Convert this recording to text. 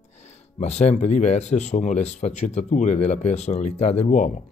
Ma sempre diverse sono le sfaccettature della personalità dell'uomo.